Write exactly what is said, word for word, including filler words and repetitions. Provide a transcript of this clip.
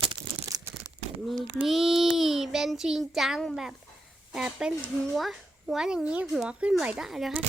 แบบนี้นี่เป็นชินจังแบบ แบบเป็นหัว หัวอย่างนี้หัวขึ้นไหวได้นะคะ